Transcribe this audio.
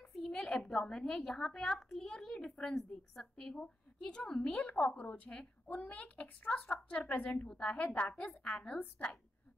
Female abdomen है, यहाँ पे आप क्लियरली डिफरेंस देख सकते हो कि जो मेल कॉकरोच है उनमें एक extra structure present होता है, that is anal style.